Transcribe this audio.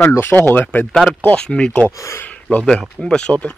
Los ojos, despertar cósmico. Los dejo. Un besote.